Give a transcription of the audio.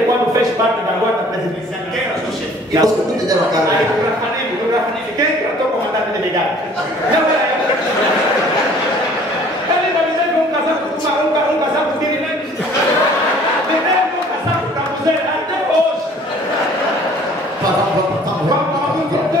Quando fez parte da guarda presidencial, quem era seu chefe? E você não te deram cargo? Aí, o Rafanilli, quem tratou o comandante de brigada? Não era eu. Ele ainda me deu um casaco, um casaco de me deu um casaco cambuzeiro até hoje. Vamos.